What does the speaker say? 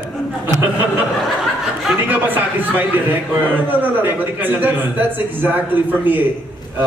Hindi ka ba satisfied, Direk? Or No. But see, technical lang yun? That's exactly for me.